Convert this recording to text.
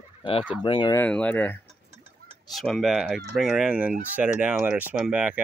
I have to bring her in and let her swim back. I bring her in and then set her down, let her swim back